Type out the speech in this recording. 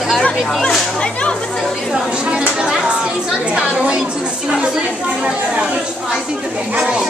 I know, but the wax stays on top. I think.